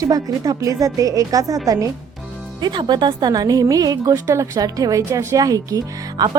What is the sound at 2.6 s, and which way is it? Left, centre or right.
A woman's voice, right.